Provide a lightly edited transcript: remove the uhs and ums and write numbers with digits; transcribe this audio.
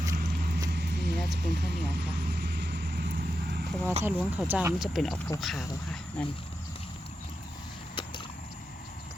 นี่น่าจะเป็นข้าวเหนียวค่ะ เพราะว่าถ้าล้วงข้าวเจ้ามันจะเป็นออกขาวๆค่ะนั่น